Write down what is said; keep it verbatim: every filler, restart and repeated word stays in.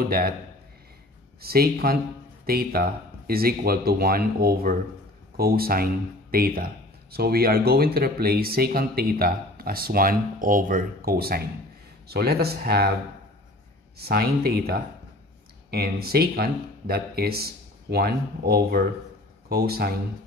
That secant theta is equal to one over cosine theta. So we are going to replace secant theta as one over cosine. So let us have sine theta and secant, that is one over cosine.